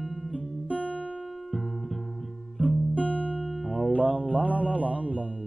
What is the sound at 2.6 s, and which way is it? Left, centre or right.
Guitar, left.